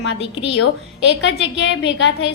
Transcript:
દીકરીઓ એક જ જગ્યાએ ભેગા થઈ.